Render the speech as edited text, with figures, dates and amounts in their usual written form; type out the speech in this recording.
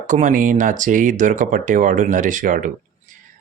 టక్కుమని నా చేయి దొరకపట్టేవాడు నరేష్ గాడు.